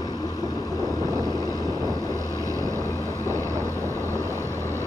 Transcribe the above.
(no speech)